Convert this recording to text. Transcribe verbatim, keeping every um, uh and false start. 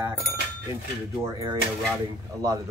Back into the door area, rotting a lot of the